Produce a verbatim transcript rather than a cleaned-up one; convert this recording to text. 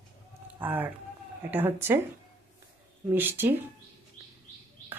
আর এটা হচ্ছে মিষ্টি।